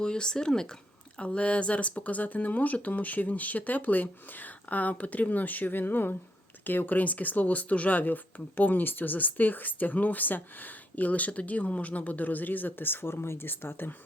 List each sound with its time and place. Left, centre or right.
0.0 s speech: centre; by 13.9 s left